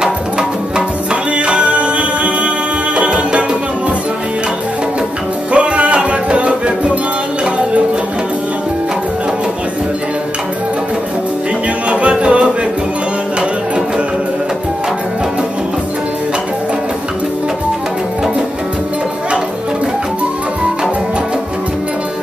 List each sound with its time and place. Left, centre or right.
0.0 s music: centre
5.5 s music: right
11.9 s music: right